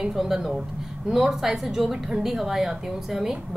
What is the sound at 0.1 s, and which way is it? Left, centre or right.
A woman's voice, centre.